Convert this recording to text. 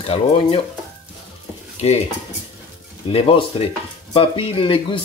Calogno, che le vostre papille